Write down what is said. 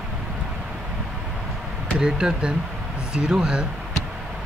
greater than 0 है।